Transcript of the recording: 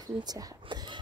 Niet zeggen.